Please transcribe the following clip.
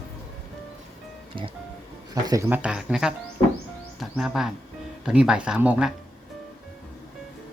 เนี่ย ซักเสร็จก็มาตากนะครับ ตากหน้าบ้าน ตอนนี้บ่าย 3 โมงแล้ว